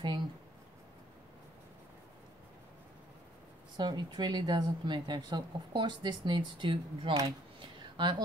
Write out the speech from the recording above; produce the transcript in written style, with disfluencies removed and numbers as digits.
So it really doesn't matter. So of course this needs to dry. I